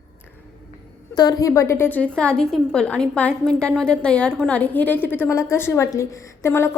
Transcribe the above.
तर ही बटाट्याची साधी, सिंपल आणि 5 मिनिटांमध्ये तयार होणारी ही रेसिपी तुम्हाला कशी वाटली ते मला.